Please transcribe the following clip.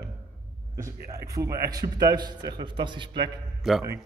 Dus ja, ik voel me echt super thuis. Het is echt een fantastische plek. Ja. En ik